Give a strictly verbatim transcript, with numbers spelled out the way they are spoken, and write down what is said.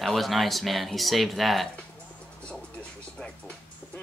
That was nice, man. He saved that. So disrespectful.